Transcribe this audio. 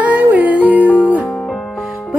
With you.